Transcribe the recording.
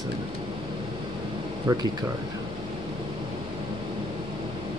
Rookie card.